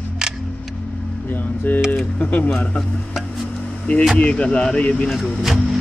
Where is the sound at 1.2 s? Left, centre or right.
Left.